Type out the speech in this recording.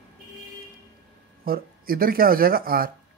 और इधर क्या हो जाएगा आर।